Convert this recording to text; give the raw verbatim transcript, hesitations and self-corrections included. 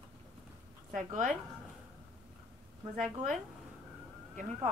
Is that good? Was that good? Give me paw.